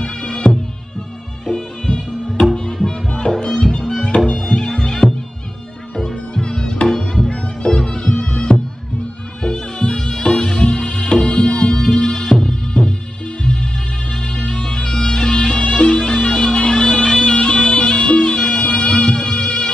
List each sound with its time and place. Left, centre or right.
0.0 s music: left
2.9 s music: left; by 12.8 s centre
14.6 s music: left
15.6 s music: left
15.9 s music: left
17.3 s music: left
19.3 s music: left